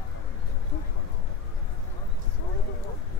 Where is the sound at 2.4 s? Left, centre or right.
Left.